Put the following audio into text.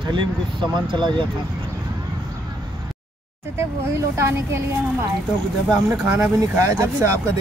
थैली में कुछ सामान चला गया था। थे वही लौटाने के लिए हम आए। तो जब हमने खाना भी नहीं खाया, जब से आपका।